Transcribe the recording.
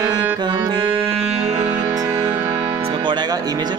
की कमी थी। इसमें कॉर्ड आएगा ई मेजर।